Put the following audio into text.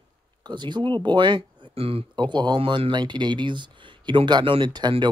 Because he's a little boy in Oklahoma in the 1980s. He don't got no Nintendo.